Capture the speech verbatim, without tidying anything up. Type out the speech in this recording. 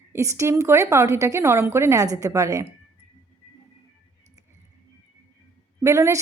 Steam করে পাউরুটিটাকে নরম করে নেওয়া যেতে পারে। বেলুনের।